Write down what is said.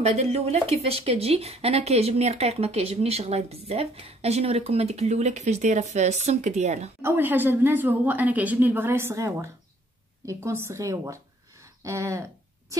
بعد الأولى كيفاش كتجي، أنا كيعجبني رقيق ما كيعجبنيش غليظ بزاف. اجي نوريكم هذيك الأولى كيفاش دايرة في السمك ديالها. أول حاجة البنات وهو أنا كيعجبني البغرير صغيور، يكون صغيور.